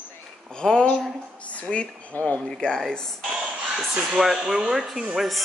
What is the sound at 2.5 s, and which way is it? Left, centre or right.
Speech, centre.